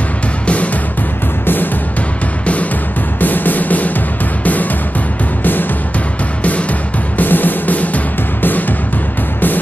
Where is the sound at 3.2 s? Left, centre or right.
Left.